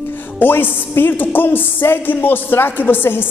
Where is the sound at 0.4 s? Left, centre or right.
Left.